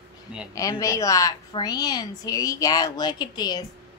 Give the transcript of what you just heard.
Yeah, and be like, friends, here you go. Look at this.